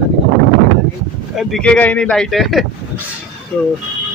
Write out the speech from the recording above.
दिखेगा ही नहीं, लाइट है तो।